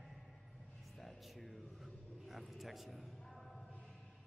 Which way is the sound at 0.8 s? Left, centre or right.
Centre.